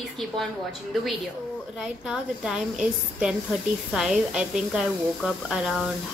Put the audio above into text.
Please keep on watching the video. So right now the time is 10:35. I think I woke up around